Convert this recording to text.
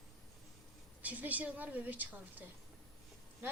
Çiftleşir onlar, bebek çıkar ortaya.